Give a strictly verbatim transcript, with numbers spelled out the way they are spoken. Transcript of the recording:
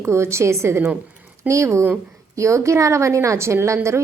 చేసెదను. నీవు యోగ్యురాలవని నా జనులందరూ.